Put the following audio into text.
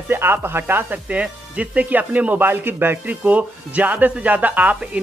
आप हटा सकते हैं, जिससे कि अपने मोबाइल की बैटरी को ज़्यादा से ज़्यादा आप।